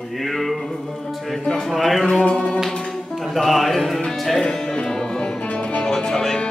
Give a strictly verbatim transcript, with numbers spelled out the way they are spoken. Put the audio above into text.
You take the high road and I'll take the low road. Go on, Tommy.